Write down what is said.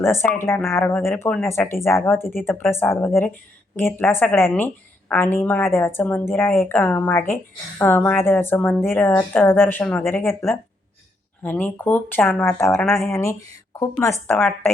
साईडला नारळ वगैरे फोडण्यासाठी जागा होती, तिथं प्रसाद वगैरे घेतला सगळ्यांनी. आणि महादेवाचं मंदिर आहे मागे, महादेवाचं मंदिर दर्शन वगैरे घेतलं आणि खूप छान वातावरण आहे आणि खूप मस्त वाटतं.